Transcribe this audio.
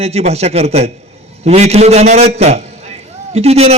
भाषा करतायत. तुम्ही इथले जाणार आहेत का? किती देणार?